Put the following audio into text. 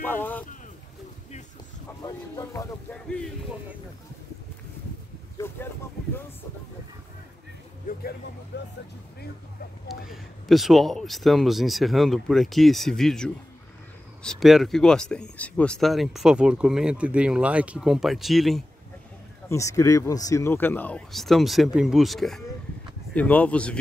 Parar. A partir de agora eu quero um Senhor na minha vida. Eu quero uma mudança na minha vida. Eu quero uma mudança de dentro para fora. Pessoal, estamos encerrando por aqui esse vídeo. Espero que gostem. Se gostarem, por favor, comentem, deem um like, compartilhem, inscrevam-se no canal. Estamos sempre em busca de novos vídeos.